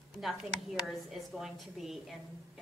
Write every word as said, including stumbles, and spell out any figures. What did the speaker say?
Nothing here is, is going to be in,